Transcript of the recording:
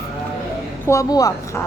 ขั้วบวกค่ะ